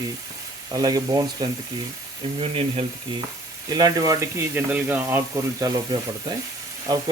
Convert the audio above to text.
అలాగే బోన్ స్ట్రెంత్కి, ఇమ్యూనియన్ హెల్త్కి, ఇలాంటి వాటికి జనరల్గా ఆకుకూరలు చాలా ఉపయోగపడతాయి.